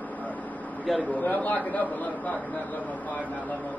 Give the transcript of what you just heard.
All right. We gotta go over. But I'm locking up 11 o'clock, and not 11:05, not 11.